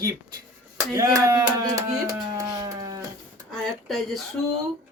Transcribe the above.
Gift. এই যে happy birthday gift, আর একটা এই যে শু।